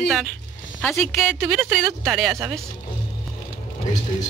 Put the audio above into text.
Así que te hubieras traído tu tarea, ¿sabes? Este es.